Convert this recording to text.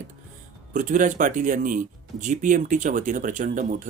पृथ्वीराज पाटील यांनी जीपीएमटीच्या वतीनं प्रचंड मोठं.